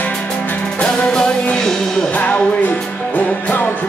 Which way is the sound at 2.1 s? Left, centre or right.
Left.